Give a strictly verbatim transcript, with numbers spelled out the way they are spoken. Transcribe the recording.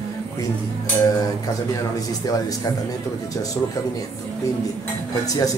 Quindi eh, in casa mia non esisteva il riscaldamento perché c'era solo il caminetto, quindi qualsiasi